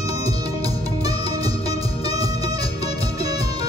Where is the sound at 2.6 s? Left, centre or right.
Left.